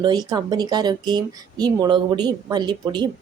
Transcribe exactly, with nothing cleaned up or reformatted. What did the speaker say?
ഈ കമ്പനിക്കാരൊക്കെയും ഈ മുളക് പൊടിയും മല്ലിപ്പൊടിയും.